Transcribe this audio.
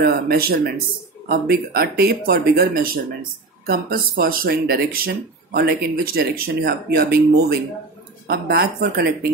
measurements, a tape for bigger measurements, compass for showing direction or like in which direction you are being moving, a bag for collecting.